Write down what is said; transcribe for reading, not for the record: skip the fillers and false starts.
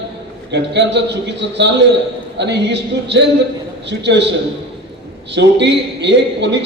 घटकांचं चुकीचं चाललेलं आहे आणि he is to change situation. शेवटी एक पोलिंग.